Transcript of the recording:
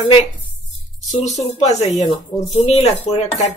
உடனே சுறுசுறுப்பாக செய்யணும். ஒரு துணியில்.